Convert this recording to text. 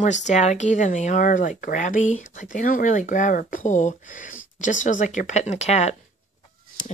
More staticky than they are like grabby. Like they don't really grab or pull. It just feels like you're petting the cat.